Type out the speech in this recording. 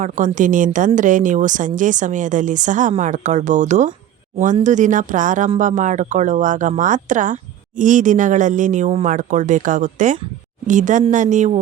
ಮಾಡ್ಕೊತೀನಿ ಅಂತಂದರೆ ನೀವು ಸಂಜೆ ಸಮಯದಲ್ಲಿ ಸಹ ಮಾಡ್ಕೊಳ್ಬೋದು. ಒಂದು ದಿನ ಪ್ರಾರಂಭ ಮಾಡಿಕೊಳ್ಳುವಾಗ ಮಾತ್ರ ಈ ದಿನಗಳಲ್ಲಿ ನೀವು ಮಾಡ್ಕೊಳ್ಬೇಕಾಗುತ್ತೆ. ಇದನ್ನು ನೀವು.